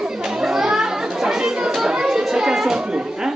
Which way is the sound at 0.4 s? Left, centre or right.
Centre.